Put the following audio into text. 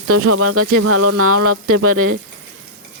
তো সবার কাছে ভালো নাও লাগতে পারে।